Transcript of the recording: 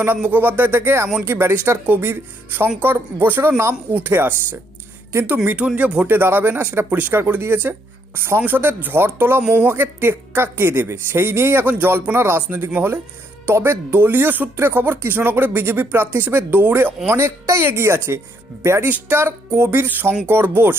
মুখোপাধ্যায় থেকে এমনকি ব্যারিস্টার কবির শঙ্কর বোসেরও নাম উঠে আসছে। কিন্তু মিঠুন যে ভোটে দাঁড়াবে না সেটা পরিষ্কার করে দিয়েছে। সংসদের ঝড় তোলা মহুয়াকে টেক্কা কে দেবে সেই নিয়েই এখন জল্পনা রাজনৈতিক মহলে। তবে দলীয় সূত্রে খবর, কৃষ্ণনগরে বিজেপি প্রার্থী হিসেবে দৌড়ে অনেকটাই এগিয়ে আছে ব্যারিস্টার কবির শঙ্কর বোস।